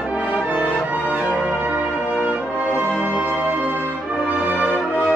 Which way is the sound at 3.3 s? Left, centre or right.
Left.